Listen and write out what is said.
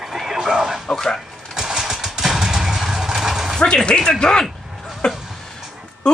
Oh crap. Freaking hate the gun!